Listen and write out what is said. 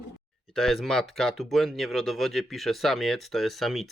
I to jest matka, tu błędnie w rodowodzie pisze samiec, to jest samica.